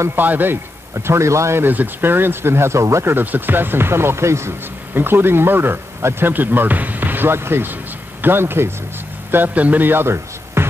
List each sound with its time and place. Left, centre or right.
0.0 s a man's voice: right
1.0 s speech: right
1.6 s a man's voice: right